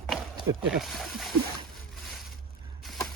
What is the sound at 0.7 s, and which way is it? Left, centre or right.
Speech, centre.